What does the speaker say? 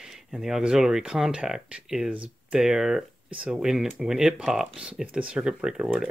And the auxiliary contact is there, so when it pops, if the circuit breaker were to